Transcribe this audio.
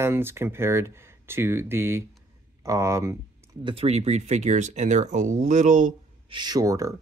Hands compared to the 3DBreed figures, and they're a little shorter.